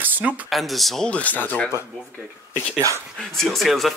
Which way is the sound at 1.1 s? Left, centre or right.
Centre.